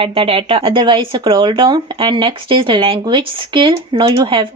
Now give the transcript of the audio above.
The data, otherwise scroll down. And next is language skill. Now you have